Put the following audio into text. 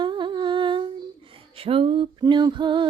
স্বপ্ন।